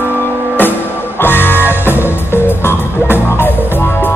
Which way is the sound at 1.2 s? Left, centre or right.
Left.